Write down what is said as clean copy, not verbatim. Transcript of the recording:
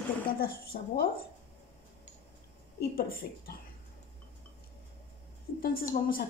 Te encanta su sabor y perfecto. Entonces vamos a